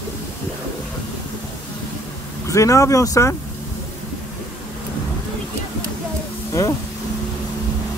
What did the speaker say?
Kuzey, ne yapıyorsun sen? He?